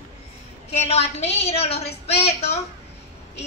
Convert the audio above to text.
Que lo admiro, lo respeto.